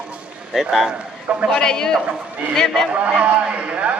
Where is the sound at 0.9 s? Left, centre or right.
Right.